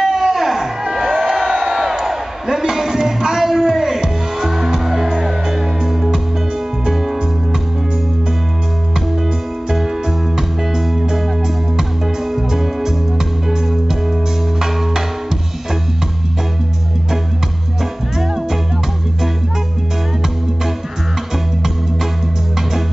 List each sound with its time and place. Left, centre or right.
0.0 s music: centre
9.7 s music: centre
12.3 s music: centre
18.2 s music: centre